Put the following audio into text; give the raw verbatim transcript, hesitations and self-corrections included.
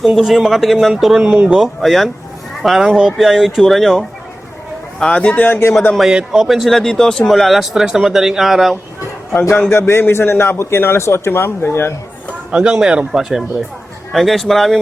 Kung gusto niyo makatikim ng turon munggo, ayan, parang hopya yung itsura nyo. Ah, dito yan kay Madam Mayet. Open sila dito simula alas tres na madaling araw hanggang gabi. Minsan inabot kayo ng alas otso, ma'am. Ganyan. Hanggang meron pa, syempre. Ayan guys, maraming